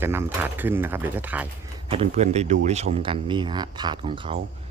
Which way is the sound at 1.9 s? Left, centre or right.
Right.